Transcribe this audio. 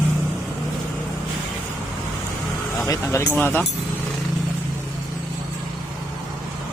Okay, tanggalin ko muna ito.